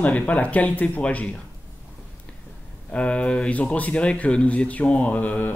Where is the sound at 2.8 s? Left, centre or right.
Centre.